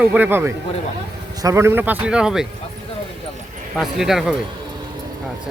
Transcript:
উপরে পাবে। উপরে পাবে। সর্বনিম্ন 5 লিটার হবে। 5 লিটার হবে ইনশাআল্লাহ। 5 লিটার হবে। আচ্ছা।